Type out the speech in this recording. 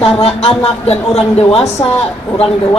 Antara anak dan orang dewasa, orang dewasa.